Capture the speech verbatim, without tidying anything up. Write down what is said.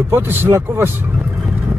Πότε σ' λακκούβας.